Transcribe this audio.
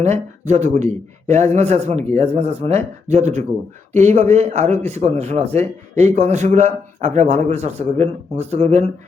মানে যতগুলি, as much as মানে কি? As much as মানে যতটুকু। তো এইভাবে আরও কিছু কনজাংশন আছে। এই কনজাংশনগুলো আপনারা ভালো করে চর্চা করবেন, মুখস্থ করবেন।